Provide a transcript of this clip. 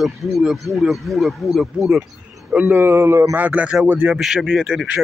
بوراك بوراك بوراك بوراك بوراك. مع قلعت لها والديها بالشاميه تانيك.